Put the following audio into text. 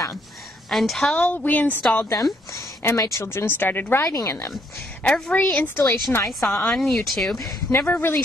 Until we installed them and my children started riding in them. Every installation I saw on YouTube never really